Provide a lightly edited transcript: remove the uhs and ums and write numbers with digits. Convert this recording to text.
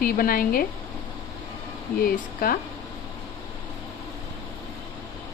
सी बनाएंगे, ये इसका।